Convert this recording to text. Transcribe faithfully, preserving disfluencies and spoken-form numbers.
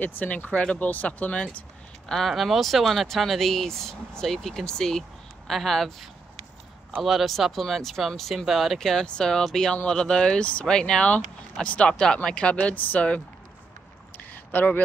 It's an incredible supplement. Uh, and I'm also on a ton of these. So if you can see, I have a lot of supplements from Cymbiotika. So I'll be on a lot of those right now. I've stocked up my cupboards, so that'll really